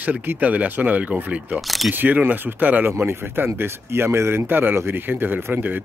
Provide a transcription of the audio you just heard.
Cerquita de la zona del conflicto. Quisieron asustar a los manifestantes y amedrentar a los dirigentes del Frente de